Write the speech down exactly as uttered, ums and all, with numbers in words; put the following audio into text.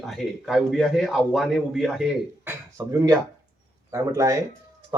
आहे. काय उभी आहे? आव्हाने उभी आहे. समजून घ्या, काय म्हटलं आहे?